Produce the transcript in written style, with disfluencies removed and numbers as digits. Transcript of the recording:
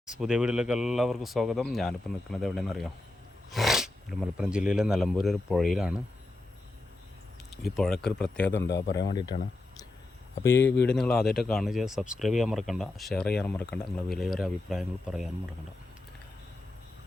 പുതിയ വീഡിയോയിലേക്ക് എല്ലാവർക്കും സ്വാഗതം. ഞാനിപ്പോൾ നിൽക്കുന്നത് എവിടെയെന്നറിയോ? ഒരു മലപ്പുറം ജില്ലയിലെ നിലമ്പൂർ ഒരു പുഴയിലാണ്. ഈ പുഴയ്ക്കൊരു പ്രത്യേകത ഉണ്ട്, അത് പറയാൻ വേണ്ടിയിട്ടാണ്. അപ്പോൾ ഈ വീഡിയോ നിങ്ങൾ ആദ്യമായിട്ട് കാണുക, സബ്സ്ക്രൈബ് ചെയ്യാൻ മറക്കണ്ട, ഷെയർ ചെയ്യാൻ മറക്കണ്ട, നിങ്ങളെ വിലയേറിയ അഭിപ്രായങ്ങൾ പറയാനും മറക്കണ്ട.